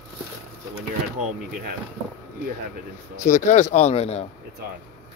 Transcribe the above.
So when you're at home, you have it installed. So the car is on right now. It's on.